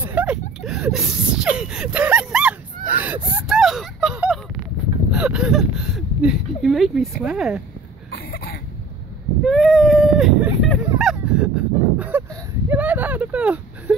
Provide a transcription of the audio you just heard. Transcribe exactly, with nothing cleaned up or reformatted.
Sake! Stop! You made me swear. You like that, Annabelle?